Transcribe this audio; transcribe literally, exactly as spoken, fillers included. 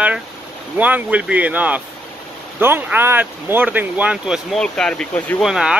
One will be enough. Don't add more than one to a small car because you're gonna